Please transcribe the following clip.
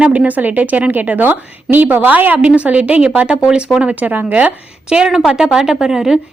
அப்படின்னு சொல்லிட்டு சேரன் கேட்டதும் நீ இப்ப வாயா அப்படின்னு சொல்லிட்டு இங்க பார்த்தா போலீஸ் போனை வச்சிடறாங்க. சேரனும் பார்த்தா பதட்டப்படுறாரு.